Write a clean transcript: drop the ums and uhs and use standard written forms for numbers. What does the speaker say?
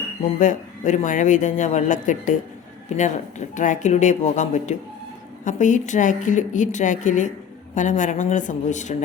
മുമ്പേ ഒരു മഴ പെയ്തു കഴിഞ്ഞാൽ വെള്ളക്കെട്ട്, പിന്നെ ട്രാക്കിലൂടെ പോകാൻ പറ്റൂ. അപ്പോൾ ഈ ട്രാക്കിൽ പല മരണങ്ങളും സംഭവിച്ചിട്ടുണ്ട്.